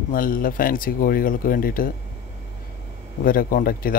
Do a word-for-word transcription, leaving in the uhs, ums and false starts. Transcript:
നല്ല ഫാൻസി കോഴികൾക്ക് വേണ്ടിയിട്ട് ഇവരെ കോണ്ടാക്ട് ചെയ്താൽ.